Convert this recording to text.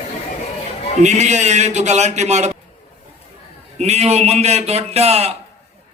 ನಿಮಗೆ ಹೇಳಿದ್ದು ಗಲಾಟೆ ಮಾಡ, ನೀವು ಮುಂದೆ ದೊಡ್ಡ.